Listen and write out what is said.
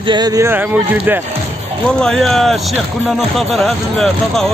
هذه راها موجودة. والله يا الشيخ كنا ننتظر هذا التظاهر.